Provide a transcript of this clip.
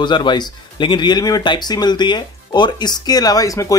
2022, लेकिन Realme में type सी मिलती है और इसके अलावा इसमें कोई